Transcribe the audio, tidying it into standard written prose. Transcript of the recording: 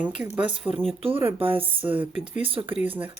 Без фурнітури, без підвісок різних.